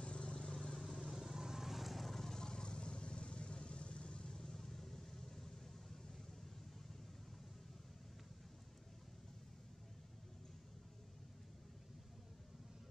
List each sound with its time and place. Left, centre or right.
0.0 s vehicle: left
0.5 s vehicle: centre
0.7 s vehicle: centre
2.1 s vehicle: centre
4.4 s vehicle: centre